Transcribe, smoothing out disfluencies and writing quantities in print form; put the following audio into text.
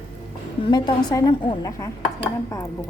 ไม่ต้องใช้น้ำอุ่นนะคะ ใช้น้ำเปล่าปก